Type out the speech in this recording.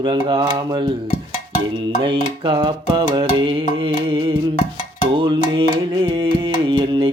உறங்காமல் என்னை காப்பவரே, தோள் மேலே என்னை.